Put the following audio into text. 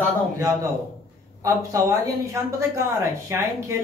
ज्यादा हो। अब सवाल या निशान पता है कहाँ आ रहा है? शाहीन खेल।